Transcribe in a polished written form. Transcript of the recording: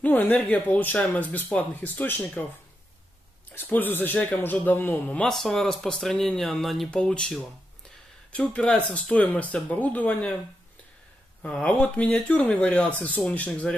Ну, энергия, получаемая из бесплатных источников, используется человеком уже давно, но массового распространения она не получила. Все упирается в стоимость оборудования. А вот миниатюрные вариации солнечных зарядок.